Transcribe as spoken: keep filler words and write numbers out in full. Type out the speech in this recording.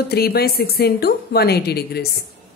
Three by six into one eighty degrees.